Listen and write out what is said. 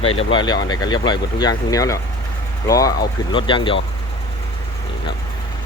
ไว้เรียบร้อยแล้วอันใดก็เรียบร้อยหมดทุกอย่างทุกแนวแล้ว รอเอาขึ้นรถอย่างเดียว นี่ครับ